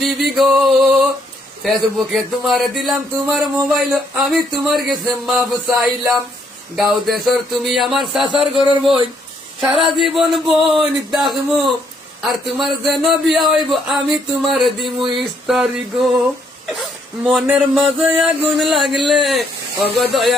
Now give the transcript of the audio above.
বিবি গো, ফেসবুকে তোমার দিলাম তোমার মোবাইল, আমি তোমার গেছে মাফ চাইলাম। গাঁও দেশর তুমি আমার চাচার ঘরের বইন, সারা জীবন বইন থাকমু। আর তোমার যেন বিয়া হইব আমি তোমার দিমু ইস্তারি গো। মনের মাঝে আগুন লাগলে ওগো দয়া।